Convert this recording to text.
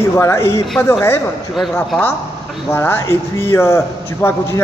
Voilà, et pas de rêve, tu rêveras pas. Voilà, et puis tu pourras continuer.